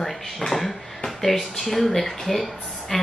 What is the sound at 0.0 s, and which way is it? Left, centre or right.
A woman's voice, centre.